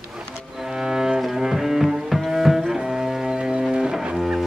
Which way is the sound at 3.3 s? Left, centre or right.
Right.